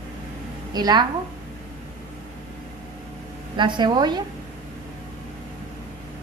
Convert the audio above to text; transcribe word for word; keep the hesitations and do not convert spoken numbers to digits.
El ajo, la cebolla.